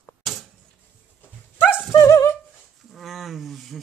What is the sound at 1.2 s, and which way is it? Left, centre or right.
Dog, left.